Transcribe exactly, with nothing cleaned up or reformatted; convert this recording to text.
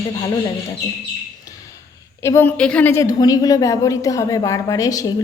ভালো লাগে তাতে। এবং এখানে যে ধ্বনিগুলো ব্যবহৃত হবে বারবারে সেগুলো।